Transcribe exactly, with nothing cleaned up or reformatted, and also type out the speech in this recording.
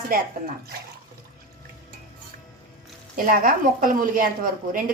వేస్తున్నాను. ఇలాగా ముక్కలు ములిగేంత వరకు రెండు.